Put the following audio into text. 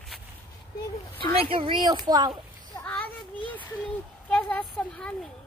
To make a real flower. So all the bees come and give us some honey.